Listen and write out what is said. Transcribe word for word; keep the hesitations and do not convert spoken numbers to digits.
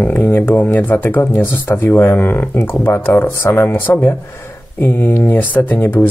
i nie było mnie dwa tygodnie, zostawiłem inkubator samemu sobie i niestety nie był